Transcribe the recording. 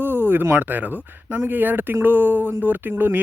ಇದು ಮಾಡ್ತಾ ಇರೋದು. ನಮಗೆ 2 ತಿಂಗಳು, 1.5 ತಿಂಗಳು ನೀರು.